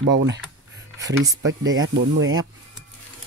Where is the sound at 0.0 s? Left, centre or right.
Right.